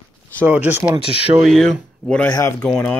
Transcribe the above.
So just wanted to show you what I have going on.